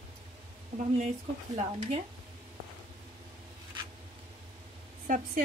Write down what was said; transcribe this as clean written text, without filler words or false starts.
अब हमने इसको खिला लिया। सबसे।